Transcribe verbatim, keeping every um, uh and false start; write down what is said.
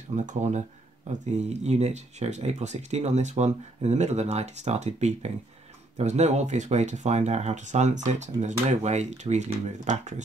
On the corner of the unit shows April sixteenth on this one, and in the middle of the night it started beeping. There was no obvious way to find out how to silence it, and there's no way to easily remove the batteries.